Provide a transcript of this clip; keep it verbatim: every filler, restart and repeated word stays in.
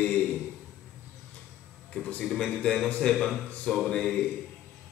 Que posiblemente ustedes no sepan sobre.